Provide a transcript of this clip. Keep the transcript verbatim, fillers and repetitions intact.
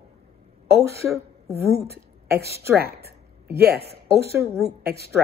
Osha root extract. Yes, Osha root extract.